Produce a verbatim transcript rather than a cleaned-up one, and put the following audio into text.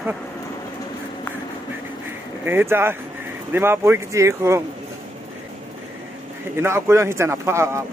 เฮ้จ้า Dimapur ki chi khu ina ko yang hi chana pha.